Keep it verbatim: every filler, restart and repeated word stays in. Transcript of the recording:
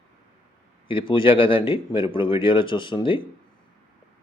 ఇది పూజా గది అండి, మీరు ఇప్పుడు వీడియోలో చూస్తుంది.